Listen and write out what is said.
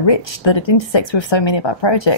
Rich that it intersects with so many of our projects.